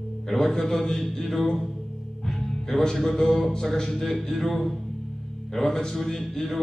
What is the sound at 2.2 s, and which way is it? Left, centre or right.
Music, centre.